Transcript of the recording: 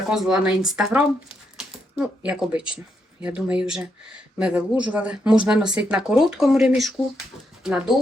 Показувала на інстаграм. Ну, як обично. Я думаю, вже ми вилужували. Можна носити на короткому ремішку, на довгому.